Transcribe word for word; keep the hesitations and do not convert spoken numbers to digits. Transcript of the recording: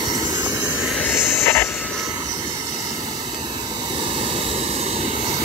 (no speech)